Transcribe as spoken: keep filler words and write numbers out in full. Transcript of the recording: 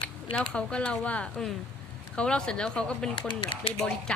แล้วเขาก็เล่าว่า อืมเขาเล่าเสร็จแล้วเขาก็เป็นคนไปบริจาค